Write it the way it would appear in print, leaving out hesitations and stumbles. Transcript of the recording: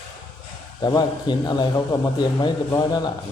แต่ว่าหินอะไรเขาก็มาเตรียมไว้เรียบร้อยแล้วล่ะ